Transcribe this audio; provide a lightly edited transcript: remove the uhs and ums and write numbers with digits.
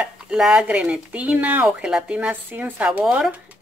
La grenetina o gelatina sin sabor.